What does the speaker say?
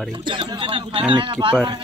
यानी कीपर।